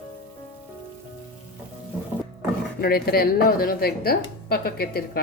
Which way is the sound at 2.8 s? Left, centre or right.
Left.